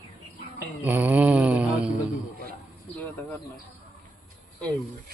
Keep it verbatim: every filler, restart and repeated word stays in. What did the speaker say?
এই যে। দেখা কিবা হুম। দিব পারা। দুই টাকার নাই। এই যে।